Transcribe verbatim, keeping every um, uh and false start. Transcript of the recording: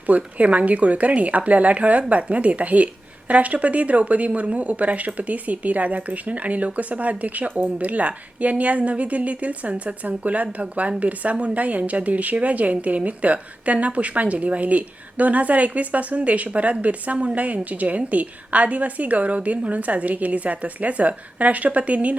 हेमांगी कुलकर्णी आपल्याला ठळक बातम्या देत आहे. राष्ट्रपती द्रौपदी मुर्मू, उपराष्ट्रपती सी पी राधाकृष्णन आणि लोकसभा अध्यक्ष ओम बिर्ला यांनी आज नवी दिल्लीतील संसद संकुलात भगवान बिरसा मुंडा यांच्या दीडशेव्या जयंतीनिमित्त त्यांना पुष्पांजली वाहिली. दोन हजार एकवीस पासून देशभरात बिरसा मुंडा यांची जयंती आदिवासी गौरव दिन म्हणून साजरी केली जात असल्याचं राष्ट्रपतींनी.